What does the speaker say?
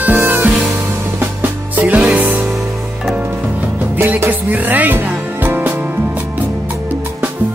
Si la ves, dile que es mi reina.